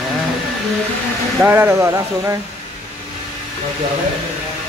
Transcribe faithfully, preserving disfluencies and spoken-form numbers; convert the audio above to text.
Đây đây được rồi, đang xuống đây.